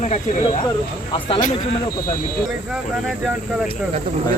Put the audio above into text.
ఆ స్థలం ఎట్లున్నదో ఒకసారి మీకు.